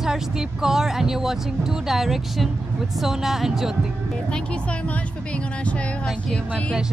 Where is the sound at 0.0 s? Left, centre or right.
Centre.